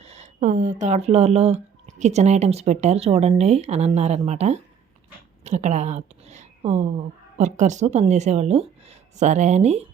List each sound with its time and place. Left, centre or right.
0.0 s a woman's voice: right